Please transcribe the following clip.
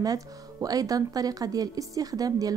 وأيضا الطريقة ديال الاستخدام ديال.